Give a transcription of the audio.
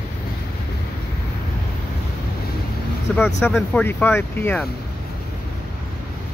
It's about 7:45 p.m.